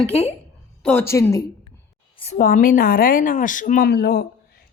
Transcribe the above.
తోచింది. స్వామి నారాయణ ఆశ్రమంలో.